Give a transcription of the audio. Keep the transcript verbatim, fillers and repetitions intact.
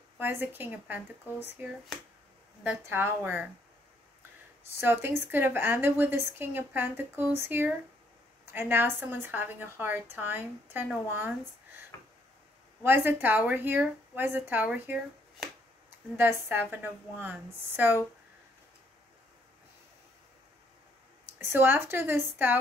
Why is the King of Pentacles here? The Tower. So things could have ended with this King of Pentacles here. And now someone's having a hard time. Ten of Wands. Why is the Tower here? Why is the Tower here? The Seven of Wands. So, so after this Tower,